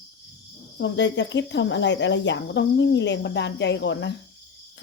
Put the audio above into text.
สมใจจะคิดทำอะไรแต่ละอย่างก็ต้องไม่มีแรงบันดาลใจก่อนนะ